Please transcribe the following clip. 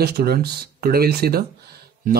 Students, today we'll see the